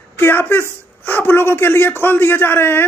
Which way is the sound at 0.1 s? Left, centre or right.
Left.